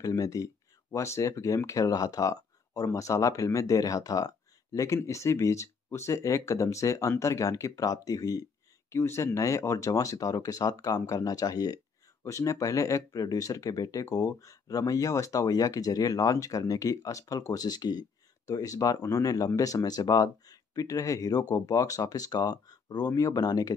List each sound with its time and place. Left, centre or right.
0.0 s speech: left
8.9 s speech: left